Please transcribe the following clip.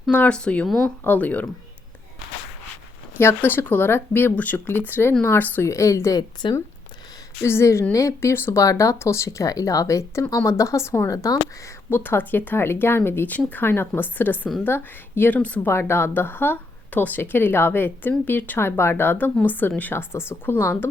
Nar suyumu alıyorum. Yaklaşık olarak 1,5 litre nar suyu elde ettim. Üzerine 1 su bardağı toz şeker ilave ettim ama daha sonradan bu tat yeterli gelmediği için kaynatma sırasında yarım su bardağı daha toz şeker ilave ettim. 1 çay bardağı da mısır nişastası kullandım.